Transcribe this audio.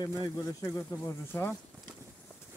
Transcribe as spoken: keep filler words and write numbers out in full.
Mojego leśnego towarzysza.